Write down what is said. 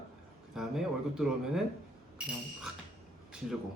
그 다음에 월급 들어오면은 그냥 확 지르고.